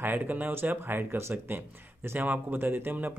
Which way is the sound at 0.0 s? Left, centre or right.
Right.